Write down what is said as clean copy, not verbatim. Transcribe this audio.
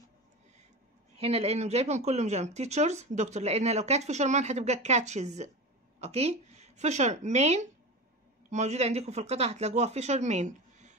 هنا لأنه جايبهم كلهم جنب teachers، doctor، لأن لو كانت fisherman هتبقى catches. Okay، fisherman موجودة عندكم في القطعة، هتلاقوها fisherman.